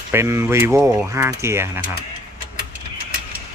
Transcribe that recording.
เป็น vivo 5 เกียร์นะครับ